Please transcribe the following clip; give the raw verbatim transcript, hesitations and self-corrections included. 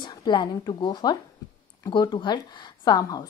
Planning to go for go to her farmhouse.